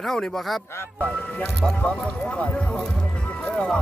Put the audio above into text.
เท่านี่บ่ครับ ครับ